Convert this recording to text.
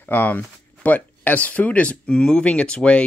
But as food is moving its way